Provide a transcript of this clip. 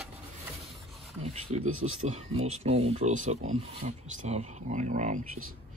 Actually, this is the most normal drill set one happens to have lying around, which is